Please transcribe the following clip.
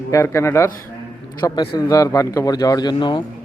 Air কানাডার সব passenger Vancouver যাওয়ার জন্য।